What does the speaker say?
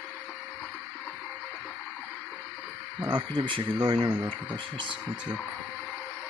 Yani akıcı bir şekilde oynuyoruz arkadaşlar. Sıkıntı yok.